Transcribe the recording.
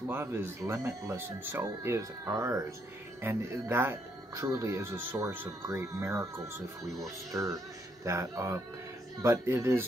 Love is limitless, and so is ours. And that truly is a source of great miracles if we will stir that up. But it is